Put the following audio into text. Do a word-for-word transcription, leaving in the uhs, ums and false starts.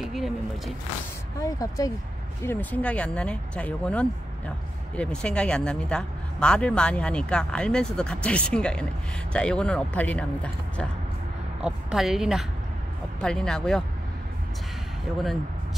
이름이 뭐지? 아이, 갑자기 이름이 생각이 안 나네. 자, 요거는 이름이 생각이 안 납니다. 말을 많이 하니까 알면서도 갑자기 생각이 안 나. 자, 요거는 오팔리나입니다. 자, 오팔리나, 오팔리나고요. 자, 요거는